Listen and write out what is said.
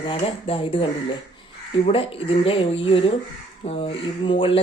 പറഞ്ഞാൽ ഇത് കണ്ടില്ലേ, ഇവിടെ ഇതിന്റെ ഈ ഒരു ഈ മുകളിലെ.